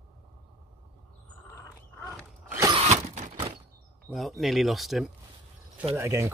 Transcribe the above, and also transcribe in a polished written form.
Well, nearly lost him. Try that again.